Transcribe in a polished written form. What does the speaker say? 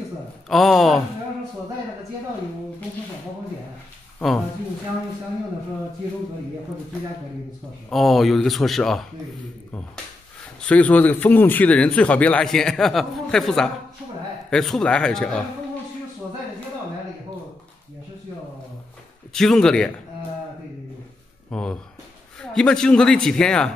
哦。主要是所在这个街道有中风险、高风险。哦。就有相应的说集中隔离或者居家隔离的措施。哦，有一个措施啊。对对对。哦，所以说这个封控区的人最好别来先，太复杂。出不来。哎，出不来还有些啊。封控区所在的街道来了以后，也是需要集中隔离。对对对。哦，一般集中隔离几天呀？